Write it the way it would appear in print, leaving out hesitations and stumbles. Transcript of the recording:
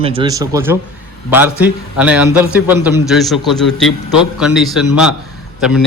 તમે જોઈ શકો છો બહારથી અને અંદરથી પણ તમે જોઈ શકો છો, ટીપ ટોપ કન્ડિશનમાં તમને.